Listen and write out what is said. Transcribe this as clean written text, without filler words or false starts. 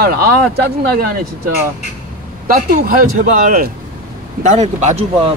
아, 짜증나게 하네 진짜. 놔두고 가요 제발. 나를 이렇게 마주봐.